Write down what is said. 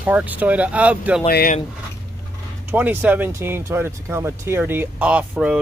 Parks Toyota of DeLand, 2017 Toyota Tacoma TRD Off-Road.